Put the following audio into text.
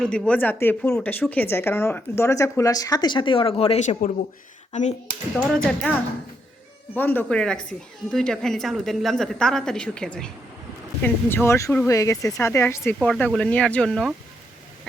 দিব যাতে ফুলটা শুকিয়ে যায়, কারণ দরজা খোলার সাথে সাথে ওরা ঘরে এসে পড়বো। আমি দরজাটা বন্ধ করে রাখছি, দুইটা ফ্যানে চালু দিয়ে নিলাম যাতে তাড়াতাড়ি শুকিয়ে যায়। ঝড় শুরু হয়ে গেছে, ছাদে আসছি পর্দাগুলো নেওয়ার জন্য।